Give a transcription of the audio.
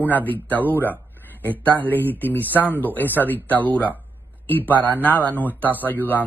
Una dictadura. Estás legitimizando esa dictadura y para nada nos estás ayudando.